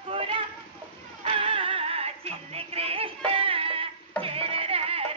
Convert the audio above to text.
Chinni Krishna. చేరరా.